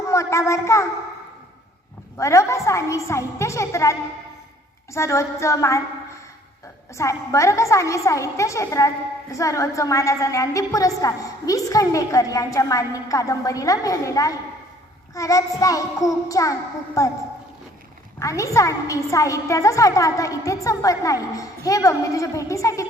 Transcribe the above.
मोठा बरं का. बरं का सानवी, साहित्य क्षेत्रात सर्वोच्च मान बरं का सानवी, साहित्य क्षेत्रात सर्वोच्च मानाचा ज्ञानदीप पुरस्कार वीस खांडेकर यांच्या मार्मिक कादंबरीला मिळालेला आहे. खरंच ताई, खूप छान, खूपच. आणि सानवी, साहित्याचा साठा आता इथेच संपत नाही. हे बघ, मी तुझ्या भेटीसाठी.